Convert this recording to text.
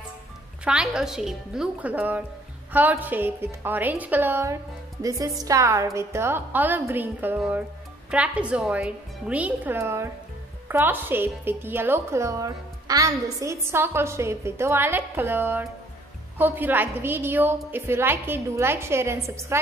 Triangle shape, blue color, heart shape with orange color. This is star with the olive green color, trapezoid, green color, cross shape with yellow color, and this is circle shape with the violet color. Hope you like the video. If you like it, do like, share and subscribe.